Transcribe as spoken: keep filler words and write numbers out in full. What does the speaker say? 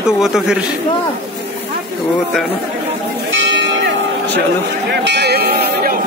तो वो तो फिर वो होता है ना। चलो।